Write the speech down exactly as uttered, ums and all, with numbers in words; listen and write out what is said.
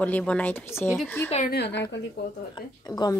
কলি বনাই থৈছে। এইটো কি কাৰণে আনাৰকলি কওঁ তহঁতে? গম।